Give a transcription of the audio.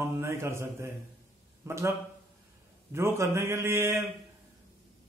हम नहीं कर सकते। मतलब जो करने के लिए।